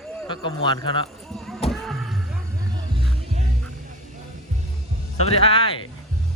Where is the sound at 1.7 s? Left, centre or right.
Centre.